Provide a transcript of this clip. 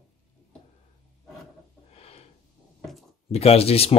Because this